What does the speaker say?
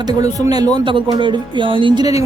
ಸುಮ್ಮನೆ ಲೋನ್ ತೆಗೆದುಕೊಂಡು ಇಂಜಿನಿಯರಿಂಗ್.